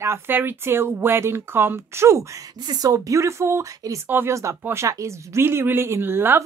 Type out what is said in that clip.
fairy tale wedding come true. This is so beautiful. It is obvious that Porsha is really, really in love.